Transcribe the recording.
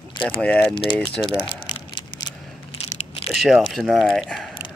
Definitely adding these to the shelf tonight.